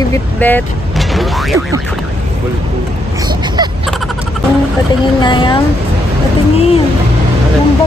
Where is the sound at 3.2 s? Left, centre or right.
Centre.